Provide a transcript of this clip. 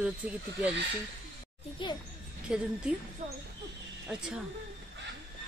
से कितनी प्यारी सी। ठीक है। क्या ढूंढती हो? अच्छा।